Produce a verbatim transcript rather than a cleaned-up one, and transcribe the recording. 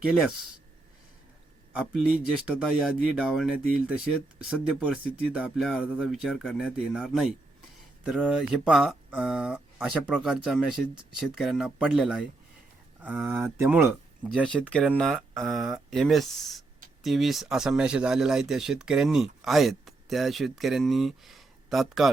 केल्यास आपली ज्येष्ठता यादी डावलण्यात येईल, तसेच सद्य परिस्थितीत आपल्या अर्जाचा विचार करण्यात येणार नाही. तर हे पहा, अ, अशा प्रकारचा मेसेज शेतकऱ्यांना पडलेला आहे. अ, त्यामुळं ज्या शेतकऱ्यांना एम एस तेवीस असा मेसेज आलेला आहे, त्या शेतकऱ्यांनी आहेत त्या शेतकऱ्यांनी तात्काळ.